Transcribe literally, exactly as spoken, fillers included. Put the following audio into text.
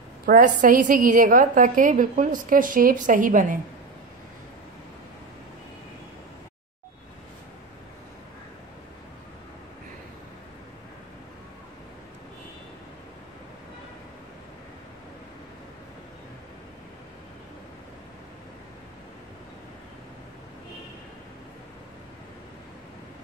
Press सही से कीजिएगा ताकि बिल्कुल उसका शेप सही बने।